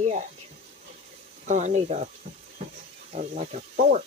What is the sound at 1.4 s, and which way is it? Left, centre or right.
Speech, right.